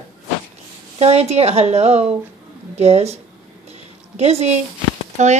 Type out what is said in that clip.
Tell Auntie Erin. Hello. Giz. Gizzy. Tell